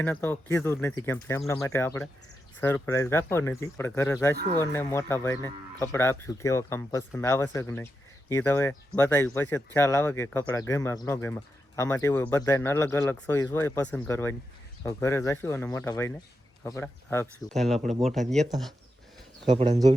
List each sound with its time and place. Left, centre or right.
0.0 s speech: centre
19.5 s speech: centre